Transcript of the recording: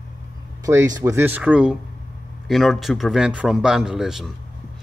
Placed with this screw in order to prevent from vandalism.